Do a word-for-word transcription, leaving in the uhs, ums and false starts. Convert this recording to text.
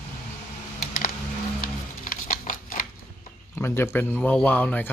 มันจะเป็นวาวๆหน่อยครับ